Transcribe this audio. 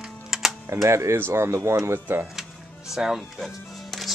And that is on the one with the sound bit.